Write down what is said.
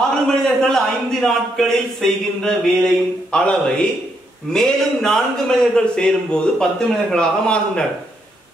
6 மனிதர்கள் 5 நாட்களில் செய்கின்ற வேலையின் அளவை மேலும் 4 மனிதர்கள் சேரும்போது 10 மனிதர்களாக மாறுகின்றனர்.